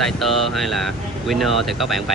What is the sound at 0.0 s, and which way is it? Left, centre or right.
Speech, centre.